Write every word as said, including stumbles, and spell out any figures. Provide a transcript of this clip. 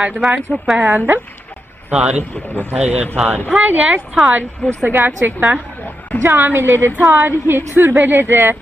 Ben çok beğendim. Tarih kokuyor. Her yer tarih. Her yer tarih Bursa gerçekten. Camileri, tarihi, türbeleri.